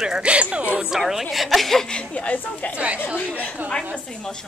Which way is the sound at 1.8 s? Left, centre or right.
Left.